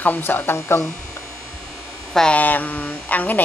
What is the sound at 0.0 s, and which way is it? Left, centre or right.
Speech, left.